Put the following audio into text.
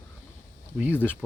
Їздиш по